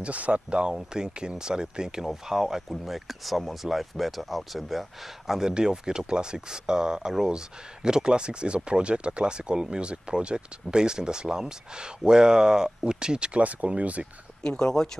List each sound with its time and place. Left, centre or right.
0.0 s speech: right; by 5.5 s centre
5.5 s speech: centre
14.4 s speech: centre